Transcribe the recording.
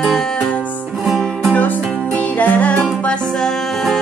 Nos mirarán pasar.